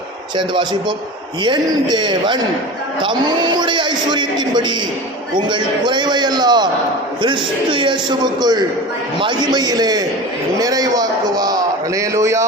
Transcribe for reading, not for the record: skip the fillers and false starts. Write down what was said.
சேர்ந்து வாசிப்போம். என் தேவன் தம்முடைய ஐஸ்வர்யத்தின்படி உங்கள் குறைவையெல்லாம் கிறிஸ்து இயேசுவுக்குள் மகிமையிலே நிறைவாக்குவார். அல்லேலூயா.